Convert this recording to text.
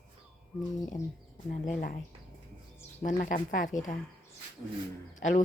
มีอันนั้นหลายๆ เหมือนมาทำฝ้าเพดาน อืม อลู